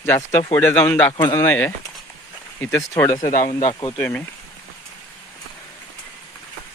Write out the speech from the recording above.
जास्त पुढे जाऊन दाखवणार नाही आहे, इथेच थोडंसं जाऊन दाखवतोय मी.